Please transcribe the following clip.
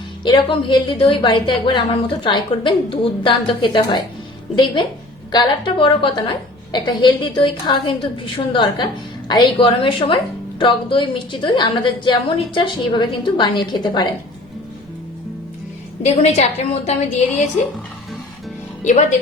এরকম হেলদি দই বাড়িতে একবার আমার মতো ট্রাই করবেন, দুর্দান্ত খেতে হয়। দেখবেন কালারটা বড় কথা নয়, একটা হেলদি দই খাওয়া কিন্তু ভীষণ দরকার। আর এই গরমের সময় টক দই, মিষ্টি দই আপনাদের যেমন ইচ্ছা সেইভাবে কিন্তু বানিয়ে খেতে পারেন। দেখুন এই চাটের মধ্যে আমি দিয়ে দিয়েছি। এবার।